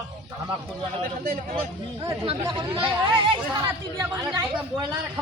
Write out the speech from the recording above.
হামাক করবা না। এই, শালা, তুই বিয়া করিস নাই?